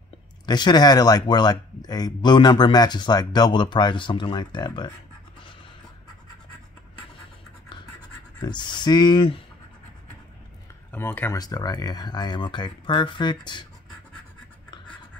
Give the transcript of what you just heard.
They should have had it like where like a blue number match is like double the price or something like that. But let's see. I'm on camera still, right? Yeah, I am. Okay, perfect.